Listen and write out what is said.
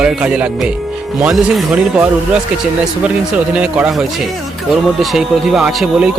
দলের কাজে লাগবে। মহেন্দ্র সিং ধোনির পর রুতুরাজকে চেন্নাই সুপার কিংসের অধিনায়ক করা হয়েছে। ওর মধ্যে সেই প্রতিভা আছে বলেই।